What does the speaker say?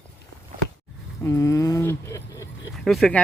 รู้สึกไง